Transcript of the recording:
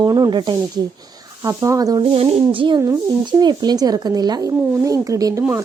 ഉണ്ട് കേട്ടോ എനിക്ക്. അപ്പോൾ അതുകൊണ്ട് ഞാൻ ഇഞ്ചിയും വേപ്പിലയും ചേർക്കുന്നില്ല. ഈ 3 ഇൻഗ്രീഡിയൻറ്റ് മാത്രം.